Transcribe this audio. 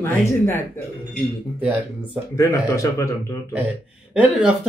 Imagine that though. Imekupea ruhusa. Then after washapata mtoto. Then after.